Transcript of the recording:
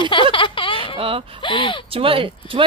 우리 주말.